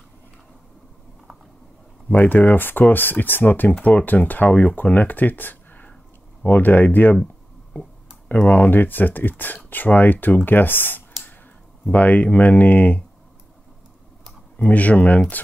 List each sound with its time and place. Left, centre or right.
2.0 s speech: left
8.5 s speech: left
11.8 s speech: left
14.6 s speech: left